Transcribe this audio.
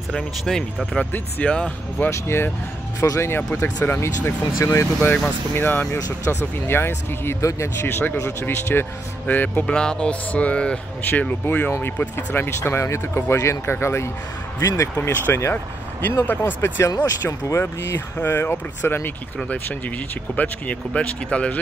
Ceramicznymi. Ta tradycja właśnie tworzenia płytek ceramicznych funkcjonuje tutaj, jak Wam wspominałem, już od czasów indiańskich i do dnia dzisiejszego rzeczywiście Poblanos się lubują i płytki ceramiczne mają nie tylko w łazienkach, ale i w innych pomieszczeniach. Inną taką specjalnością Puebli, oprócz ceramiki, którą tutaj wszędzie widzicie, kubeczki, nie kubeczki, talerzyki,